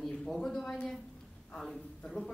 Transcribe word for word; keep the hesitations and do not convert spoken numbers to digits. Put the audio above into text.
Nije pogodovanje, ali vrlo.